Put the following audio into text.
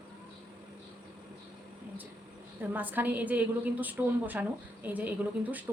এই যে মাঝখানে এই যে এগুলো কিন্তু স্টোন বসানো, এই যে এগুলো কিন্তু।